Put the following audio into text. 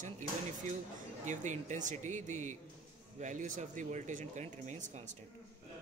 Even if you give the intensity, the values of the voltage and current remains constant.